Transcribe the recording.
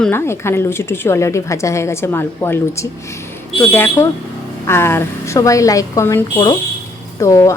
না, এখানে লুচি Tucci already ভাজা হয়ে গেছে, মালপোয়া লুচি। তো দেখো, আর সবাই লাইক কমেন্ট করো। তো।